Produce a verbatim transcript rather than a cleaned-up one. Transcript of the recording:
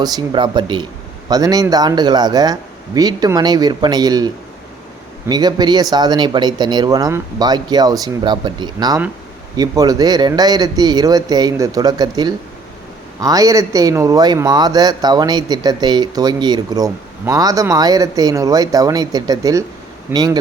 Housing property பதினைந்து ஆண்டுகளாக வீட்டு மனை விற்பனையில் மிகப்பெரிய சாதனை படைத்த நிறுவனம் பாக்கியா ஹவுசிங் ப்ராப்பர்ட்டி. நாம் இப்பொழுது ரெண்டாயிரத்தி இருபத்தி ஐந்து தொடக்கத்தில் ஆயிரத்தி ஐநூறுரூவாய் மாத தவணை திட்டத்தை துவங்கி இருக்கிறோம். மாதம் ஆயிரத்தி ஐநூறுரூவாய் தவணை திட்டத்தில் நீங்கள்.